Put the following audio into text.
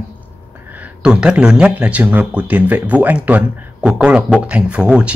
Tổn thất lớn nhất là trường hợp của tiền vệ Vũ Anh Tuấn của câu lạc bộ Thành phố Hồ Chí.